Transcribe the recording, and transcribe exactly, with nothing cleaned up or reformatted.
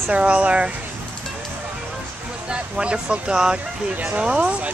They're all our wonderful dog people.